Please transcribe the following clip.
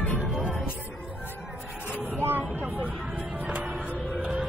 Yeah.